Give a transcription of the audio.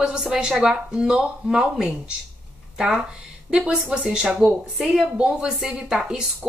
Depois você vai enxaguar normalmente, tá? Depois que você enxaguou, seria bom você evitar escova.